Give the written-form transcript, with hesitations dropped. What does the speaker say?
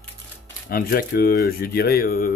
Un jack, je dirais,